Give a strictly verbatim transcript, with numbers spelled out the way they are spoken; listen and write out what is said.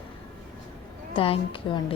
Thank you అండి.